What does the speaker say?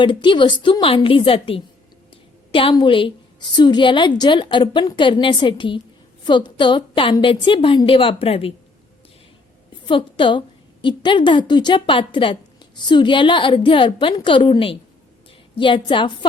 आवडती वस्तू मानली जाते. त्यामुळे सूर्याला जल अर्पण करण्यासाठी फक्त तांब्याचे भांडे वापरावे. फक्त इतर धातूच्या पात्रात सूर्याला अर्घ्य अर्पण करू नये. याचा.